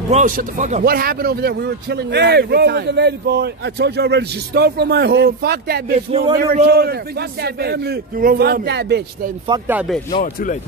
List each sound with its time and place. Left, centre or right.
0.1 s a man's voice: right
5.9 s speech: right
6.3 s a man's voice: right
9.7 s speech: centre
10.1 s speech: left